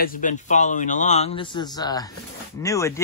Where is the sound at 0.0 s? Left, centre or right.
Left.